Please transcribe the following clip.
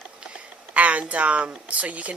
And so you can